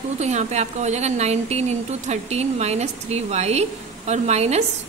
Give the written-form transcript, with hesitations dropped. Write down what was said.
तो यहाँ पे आपका हो जाएगा 19 into 13 minus 3y और माइनस।